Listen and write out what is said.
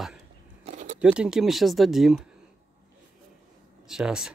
Тетеньке мы сейчас дадим. Сейчас.